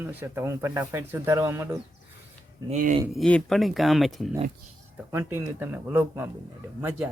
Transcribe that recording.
છે. તો હું ફટાફટ સુધારવા માંડું ને એ પડી કે આમાંથી નાખી. તો કન્ટિન્યુ તમે વ્લોગમાં બની રહ્યો, મજા.